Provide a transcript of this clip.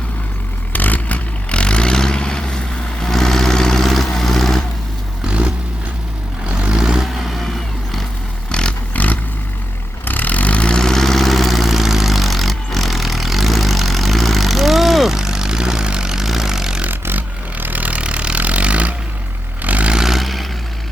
(no speech)